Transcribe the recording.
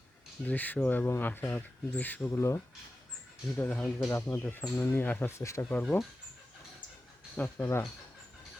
দৃশ্য এবং আসার দৃশ্যগুলো ভিডিও ধারণ করে আপনাদের সামনে নিয়ে আসার চেষ্টা করব। আপনারা।